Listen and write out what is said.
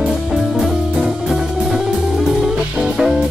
(no speech)